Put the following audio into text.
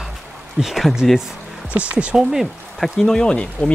いい感じです。そして正面、滝のようにお